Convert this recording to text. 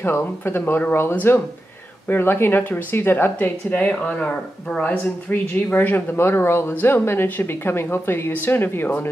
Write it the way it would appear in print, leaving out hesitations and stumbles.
Home for the Motorola Xoom. We were lucky enough to receive that update today on our Verizon 3G version of the Motorola Xoom, and it should be coming hopefully to you soon if you own a